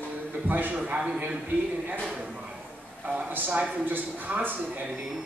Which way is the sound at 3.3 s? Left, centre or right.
Right.